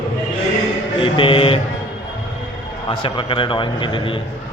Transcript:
इथे अशा प्रकारे ड्रॉइंग केलेली आहे.